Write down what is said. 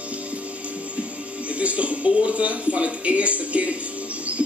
Het is de geboorte van het eerste kind.